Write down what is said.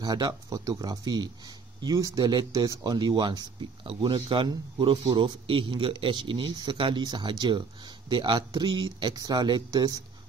Terhadap fotografi. Use the letters only once. Gunakan huruf-huruf A hingga H ini sekali sahaja. There are three extra letters.